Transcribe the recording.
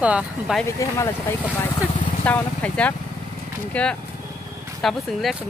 Ko bai bai tei mala jokai ko bai. Town o phaijak. Hingke tabuk chwng lek.